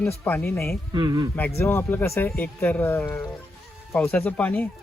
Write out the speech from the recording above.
पाणी नाही. मॅक्झिमम आपलं कसं आहे, एक तर पावसाचं पाणी.